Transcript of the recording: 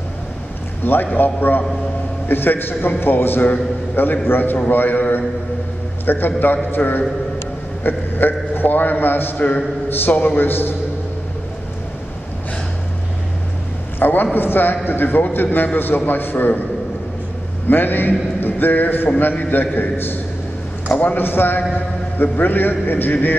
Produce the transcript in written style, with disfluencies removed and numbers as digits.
Like opera, it takes a composer, a libretto writer, a conductor, a choir master, soloist. I want to thank the devoted members of my firm, many there for many decades. I want to thank the brilliant engineers.